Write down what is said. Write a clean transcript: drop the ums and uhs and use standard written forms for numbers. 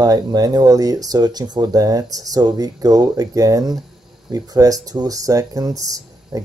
By manually searching for that. So we go again, we press 2 seconds.